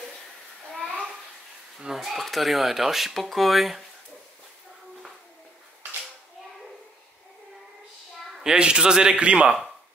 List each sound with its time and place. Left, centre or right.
2.0 s speech: centre
8.5 s a man's voice: right